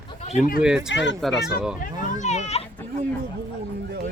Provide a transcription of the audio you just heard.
빈부의 차에 따라서.